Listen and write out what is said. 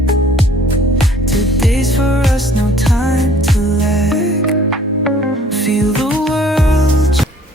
Today's for us, no time to lag. Feel the world.